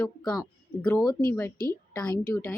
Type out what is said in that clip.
యొక్క గ్రోత్ని బట్టి time to time.